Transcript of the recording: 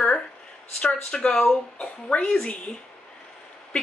Starts to go crazy.